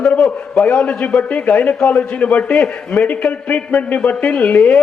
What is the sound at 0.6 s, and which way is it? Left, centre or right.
A man's voice, centre.